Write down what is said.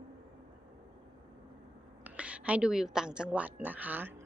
ให้ดูวิวต่างจังหวัดนะคะ